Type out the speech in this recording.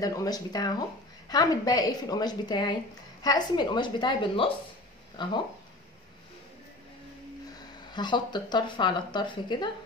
ده القماش بتاعي اهو. هعمل بقى إيه في القماش بتاعي؟ هقسم القماش بتاعي بالنص اهو، هحط الطرف على الطرف كده.